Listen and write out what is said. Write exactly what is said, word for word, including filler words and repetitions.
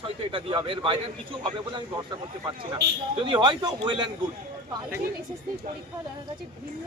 হয়তো এটা দিয়ে হবে, এর বাইরে আর কিছু হবে বলে আমি ভরসা করতে পারছি না। যদি হয় তো well and good. কালকের এসএসসি পরীক্ষা দেখা গেছে ভিন্ন।